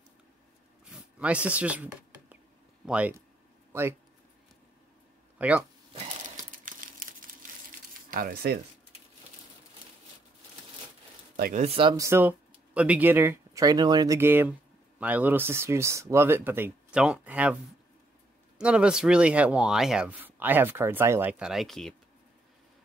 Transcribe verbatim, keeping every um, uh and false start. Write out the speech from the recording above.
My sister's, like, like, like, oh, how do I say this? Like this, I'm still a beginner, trying to learn the game. My little sisters love it, but they don't have, none of us really have, well, I have, I have cards I like that I keep.